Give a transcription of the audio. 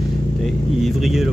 Det er ivrige.